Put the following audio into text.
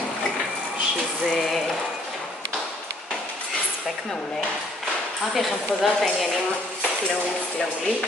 שזה הספק מעולה. אמרתי לכם, חוזרת לעניינים slowly slowly.